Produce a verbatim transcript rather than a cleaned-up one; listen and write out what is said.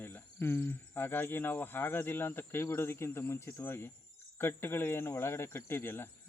ಇಲ್ಲ. ಹ್ಮ್. ಹಾಗಾಗಿ ನಾವು ಆಗೋದಿಲ್ಲ ಅಂತ ಕೈ ಬಿಡೋದಕ್ಕಿಂತ ಮುಂಚಿತವಾಗಿ ಕಟ್ಟುಗಳು ಏನು ಒಳಗಡೆ ಕಟ್ಟಿದೆಯಲ್ಲ.